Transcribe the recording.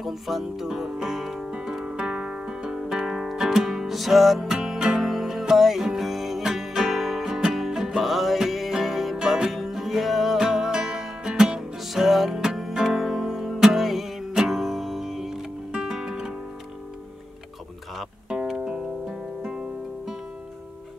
ความฝันตัวเอง ฉัน ไม่มี ใบ ปริญญา ฉัน ไม่มี ขอบคุณครับ